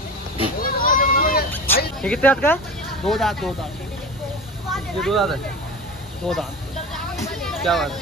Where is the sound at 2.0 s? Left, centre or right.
Centre.